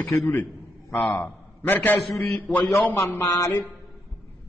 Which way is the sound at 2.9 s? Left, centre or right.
Left.